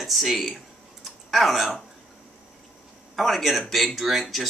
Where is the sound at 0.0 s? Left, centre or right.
Centre.